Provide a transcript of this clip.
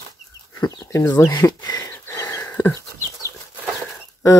They're just looking.